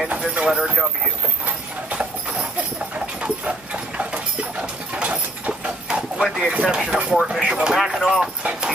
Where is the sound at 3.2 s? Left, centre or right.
Right.